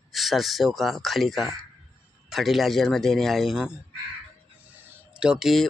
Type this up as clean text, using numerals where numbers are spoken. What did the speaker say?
सरसों का खली का फर्टिलाइज़र मैं देने आई हूँ, क्योंकि।